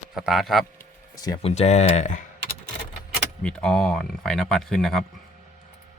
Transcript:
สตาร์ทครับ เสียบกุญแจ บิด on ไฟหน้าปัดขึ้นนะครับ